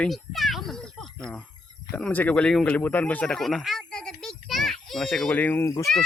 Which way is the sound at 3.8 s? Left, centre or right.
Centre.